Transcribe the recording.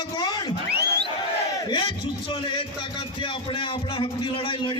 કોણ? એ જ જુસ્સો અને એ જ તાકાતથી આપણે આપણા હકની લડાઈ લડી.